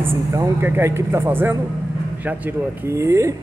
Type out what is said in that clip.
Então, o que é que a equipe está fazendo? Já tirou aqui.